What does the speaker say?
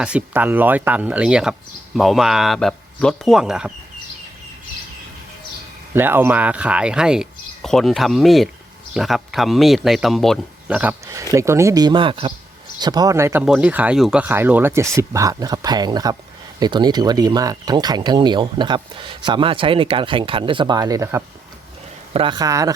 50 ตัน100 ตันอะไรเงี้ยครับเหมามาแบบรถพ่วงอะครับ และเอามาขายให้คนทำมีดนะครับทำมีดในตำบลนะครับเหล็กตัวนี้ดีมากครับ เฉพาะในตำบลที่ขายอยู่ก็ขายโลละ 70 บาทนะครับ แพงนะครับเหล็กตัวนี้ถือว่าดีมากทั้งแข็งทั้งเหนียวนะครับ สามารถใช้ในการแข่งขันได้สบายเลยนะครับ ราคานะ